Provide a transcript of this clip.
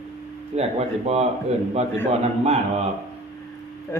ที่แรกว่าสิบ่เอิ้นว่าสิบ่นั่นมาหรอก